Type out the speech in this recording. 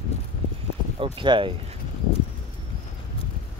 Okay.